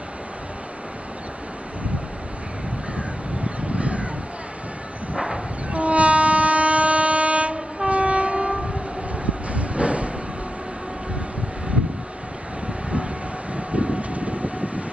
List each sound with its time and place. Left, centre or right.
3.0 s crow: right
5.1 s a sound: right
5.7 s train: right
9.2 s vehicle: right
13.5 s vehicle: right